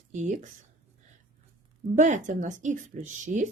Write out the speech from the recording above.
Х, b це в нас х плюс 6.